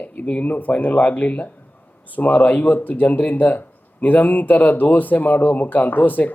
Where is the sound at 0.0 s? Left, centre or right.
Left.